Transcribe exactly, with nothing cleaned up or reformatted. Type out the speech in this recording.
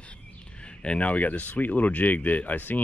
And now we got this sweet little jig that I seen.